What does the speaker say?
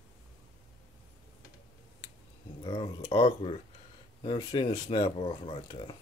That was awkward. Never seen it snap off like that.